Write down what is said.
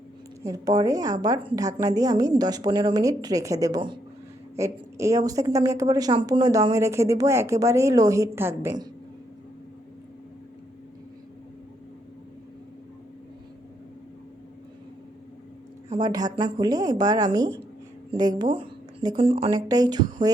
এরপরে আবার ঢাকনা দিয়ে আমি 10-15 মিনিট রেখে দেব। এই অবস্থা কিন্তু আমি একেবারে সম্পূর্ণ দমে রেখে দেব, একেবারেই লো হিট থাকবে। আবার ঢাকনা খুলে এবার আমি দেখব, দেখুন অনেকটাই হয়ে।